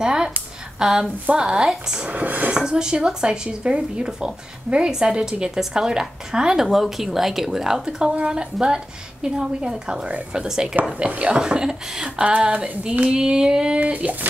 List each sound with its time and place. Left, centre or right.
0.0 s a sound: centre
0.7 s speech: centre
2.0 s dishes: right
2.5 s speech: centre
11.1 s female singing: right
11.3 s speech: centre
12.3 s female singing: right
13.7 s dishes: right